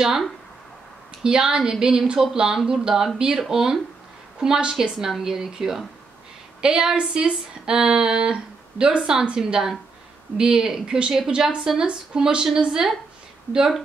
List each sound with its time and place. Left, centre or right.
1.2 s a woman's voice: centre